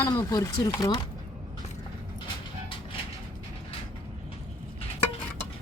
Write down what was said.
நம்ம பொரிச்சிருக்கிறோம்.